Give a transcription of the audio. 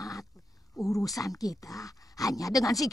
Urusan kita hanya dengan si